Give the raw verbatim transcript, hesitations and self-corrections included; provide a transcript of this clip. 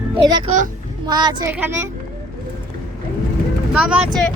এই দেখো মা আছে এখানে, বাবা আছে।